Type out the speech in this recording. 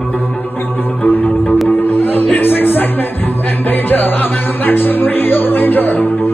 It's excitement and danger. I'm an action rearranger.